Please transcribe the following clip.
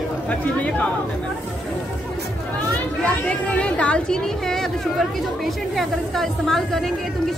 हर चीज़ में ये काम आता है मैम। ये आप देख रहे हैं दालचीनी है। अगर शुगर के जो पेशेंट है अगर इसका इस्तेमाल करेंगे तो उनकी।